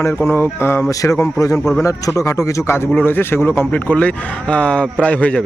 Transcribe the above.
কোনো সেরকম প্রয়োজন পড়বে না। ছোটোখাটো কিছু কাজগুলো রয়েছে, সেগুলো কমপ্লিট করলেই প্রায় হয়ে যাবে।